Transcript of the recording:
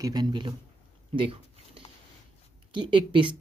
Given below. देखो कि एक पिस्टन।